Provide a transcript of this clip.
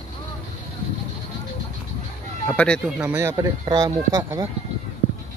Apa deh tuh namanya, apa deh? Pramuka apa?